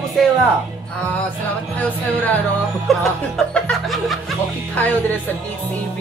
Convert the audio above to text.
Sera. Salamat kayo sa Rano. Okay kayo dire sa DXAV.